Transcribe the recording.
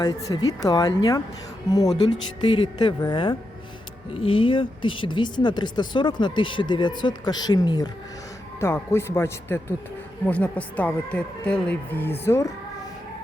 Вітальня, модуль 4 ТВ і 1200 на 340 на 1900 кашемір. Так, ось бачите, тут можна поставити телевізор.